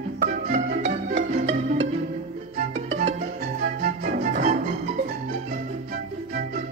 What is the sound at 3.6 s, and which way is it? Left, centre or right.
Music, right.